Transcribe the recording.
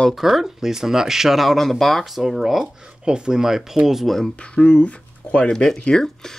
Card. At least I'm not shut out on the box overall. Hopefully my pulls will improve quite a bit here.